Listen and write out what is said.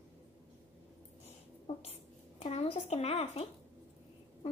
Ups, quedaron muchas quemadas, ¿eh?